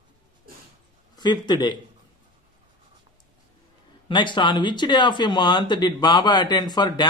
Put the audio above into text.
Fifth day. Next, on which day of a month did Baba attend for